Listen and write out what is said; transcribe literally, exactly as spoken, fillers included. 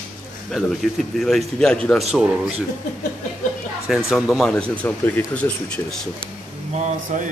Bello perché ti fai questi viaggi da solo così, senza un domani, senza un perché. Cosa è successo? Ma sai.